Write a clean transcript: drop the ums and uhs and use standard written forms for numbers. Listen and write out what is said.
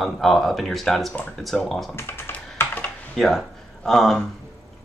Up in your status bar. It's so awesome. Yeah.